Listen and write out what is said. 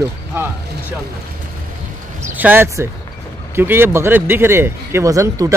हाँ इंशाअल्लाह। शायद से, क्योंकि ये बकरे दिख रहे हैं कि वजन टूटा।